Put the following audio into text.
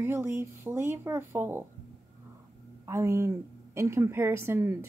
Really flavorful. I mean, in comparison